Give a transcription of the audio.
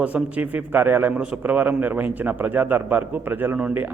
కోసం chief whip కార్యాలయంలో శుక్రవారం నిర్వహించిన ప్రజా దర్బార్కు ప్రజల నుండి